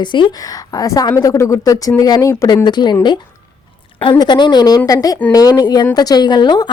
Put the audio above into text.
సామెత ఒకటి గుర్తొచ్చింది కానీ ఇప్పుడు ఎందుకులేండి. అందుకని నేనేంటంటే నేను ఎంత చేయగలను.